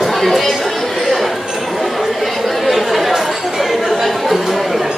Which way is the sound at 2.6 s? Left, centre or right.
Centre.